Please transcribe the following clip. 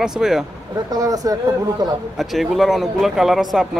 আছে ভাইয়া? এটা কালার আছে একটা ব্লু কালার। আচ্ছা, এগুলার অনেকগুলো কালার আছে, আপনার।